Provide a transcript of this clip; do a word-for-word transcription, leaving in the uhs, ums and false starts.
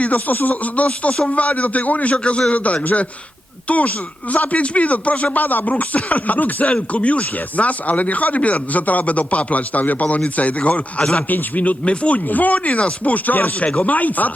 Dostosowali do tej Unii się okazuje, że tak, że tuż za pięć minut, proszę pana, Bruksela. Brukselkum już jest. Nas, ale nie chodzi mi, że teraz będą paplać tam, wie pan, o Nicei, tylko... A za pięć minut my w Unii. W Unii nas puszczą. Pierwszego majca. A